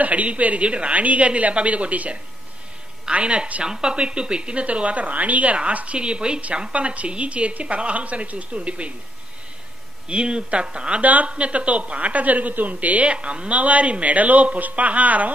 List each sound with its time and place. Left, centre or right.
0.0 s speech: right
3.6 s speech: centre; by 5.9 s right
5.9 s speech: right
10.0 s speech: right
11.0 s a woman's voice: right
11.2 s speech: right